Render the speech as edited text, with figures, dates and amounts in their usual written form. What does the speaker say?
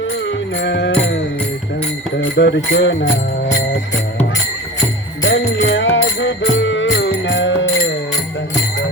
संत दर्शनाचा, धन्य आज दिन संत.